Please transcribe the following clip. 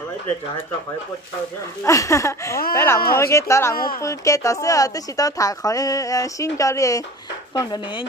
Bé làm ngồi cái tao làm ngồi bự cái tao sẽ tôi chỉ tao thả khỏi xin cho đi con cái này.